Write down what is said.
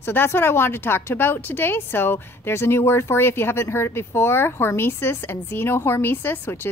So that's what I wanted to talk about today. So there's a new word for you if you haven't heard it before, hormesis and xenohormesis, which